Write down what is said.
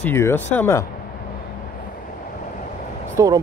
Gös här med. Står de.